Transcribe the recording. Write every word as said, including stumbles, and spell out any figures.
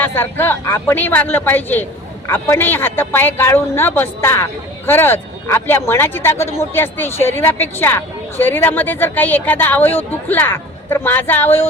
सारखं आपणही वागलं पाहिजे. आपणही हातपाय गाळून न बसता खरंच आपल्या मनाची ताकद मोठी असते शरीरापेक्षा. शरीरामध्ये जर काही एखादा अवयव दुखला तर माझा अवयव.